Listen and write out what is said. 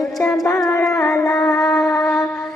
बाळाला.